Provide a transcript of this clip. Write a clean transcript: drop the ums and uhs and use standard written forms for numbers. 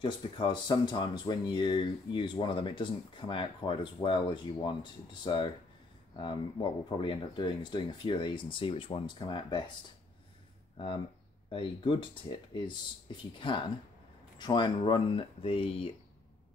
Just because sometimes when you use one of them it doesn't come out quite as well as you wanted. So what we'll probably end up doing is doing a few of these and see which ones come out best. A good tip is, if you can, try and run the